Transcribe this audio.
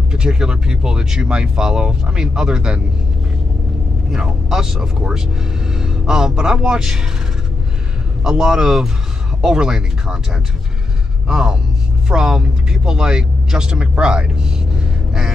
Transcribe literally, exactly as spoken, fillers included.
Particular people that you might follow. I mean, other than, you know, us, of course. Um, but I watch a lot of overlanding content um, from people like Justin McBride.